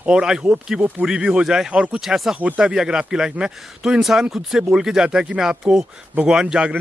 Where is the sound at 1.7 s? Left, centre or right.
Right.